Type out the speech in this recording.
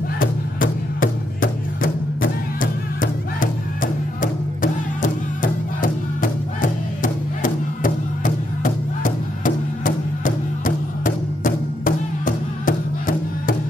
(no speech)